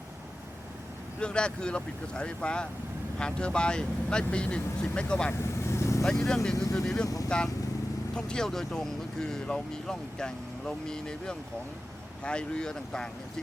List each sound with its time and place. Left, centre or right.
1.2 s speech: centre
5.4 s vehicle: left
6.1 s speech: centre